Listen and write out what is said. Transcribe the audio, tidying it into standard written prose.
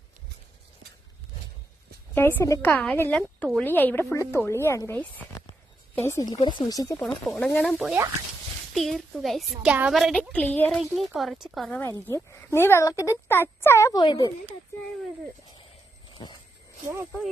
Guys, എന്റെ കാലെല്ലാം തൊളിയായി. ഇവിടെ full തൊളിയാണ് guys. Guys, ഇതിൽ കൂടെ സൂക്ഷിച്ച് പോണം. പോണം കാണാൻ പോയാ തീർത്തു ഗൈസ്. ക്യാമറയുടെ ക്ലിയറിങ് കുറച്ച് കുറവായിരിക്കും. നീ വെള്ളത്തിന്റെ ടച്ചായ പോയത്. ഞാൻ ഇപ്പൊ.